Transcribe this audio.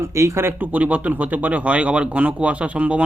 এইখানে একটু পরিবর্তন হতে পারে, হয় আবার ঘন কুয়াশার সম্ভাবনা।